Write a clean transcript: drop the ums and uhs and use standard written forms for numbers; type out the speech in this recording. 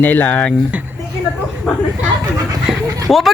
Lang. Wa pa.